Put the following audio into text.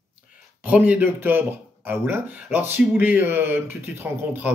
1er octobre à Oullins. Alors, si vous voulez une petite rencontre